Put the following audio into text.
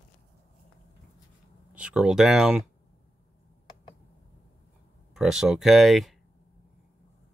Scroll down, press OK.